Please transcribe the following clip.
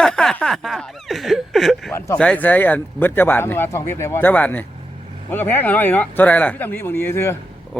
ใส่อันเบิดเจ้าบาทนี่ ว่าทองเวียบได้บ่ เจ้าบาทนี่ มันก็แพงอะเนาะนี่เนาะ เท่าไหร่ล่ะ พี่ตำนี้บางนี้ซื้อ โอ